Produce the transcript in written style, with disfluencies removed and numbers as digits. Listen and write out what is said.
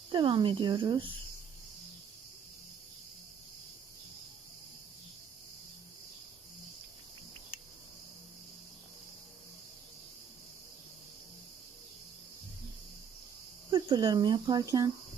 Devam ediyoruz. Pırpırlarımı yaparken